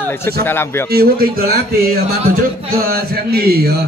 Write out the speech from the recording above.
Lấy sức người ta làm việc. Đi working class thì ban tổ chức sẽ nghỉ.